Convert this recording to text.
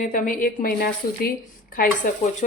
તમે એક મહિના સુધી ખાઈ શકો છો.